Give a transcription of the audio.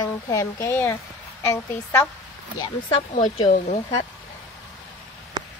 Thêm cái anti sốc, giảm sốc môi trường nha khách.